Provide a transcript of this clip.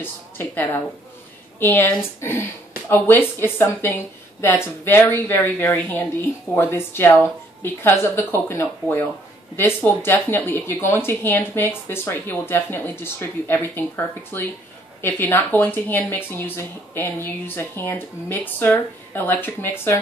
Just take that out. And a whisk is something that's very, very, very handy for this gel because of the coconut oil. This will definitely, if you're going to hand mix, this right here will definitely distribute everything perfectly. If you're not going to hand mix and you use a hand mixer, electric mixer,